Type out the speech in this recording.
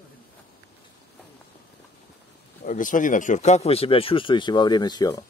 Господин актер, как вы себя чувствуете во время съемок?